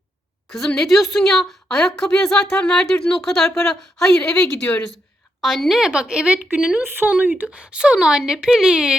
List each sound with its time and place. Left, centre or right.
0.8 s a woman's voice: centre
5.4 s speech: centre
6.8 s speech: right; by 9.0 s centre